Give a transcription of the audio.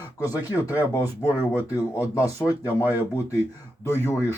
Козаків треба озброювати, одна сотня має бути до Юрі.